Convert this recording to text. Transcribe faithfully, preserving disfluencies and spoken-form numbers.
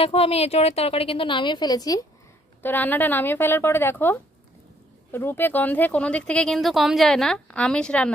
দেখো আমি এঁচোড়ের তরকারি কিন্তু নামিয়ে ফেলেছি। তো রান্নাটা নামিয়ে ফেলার পরে দেখো রূপে গন্ধে কোনো দিক থেকে কিন্তু কম যায় না আমিষ রান্না।